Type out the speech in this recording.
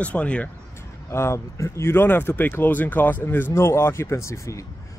This one here, you don't have to pay closing costs and there's no occupancy fee.